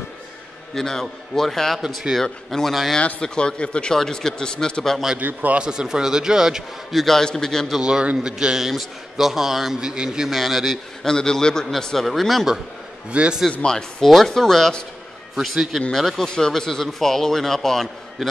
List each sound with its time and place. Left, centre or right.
0.7 s a man's voice: centre
3.9 s a man's voice: centre
5.2 s a man's voice: right
5.6 s a man's voice: centre
6.9 s a man's voice: centre
7.8 s a man's voice: centre
11.1 s a man's voice: centre
13.1 s a man's voice: right
13.5 s a man's voice: left
13.7 s a man's voice: centre
15.5 s a man's voice: centre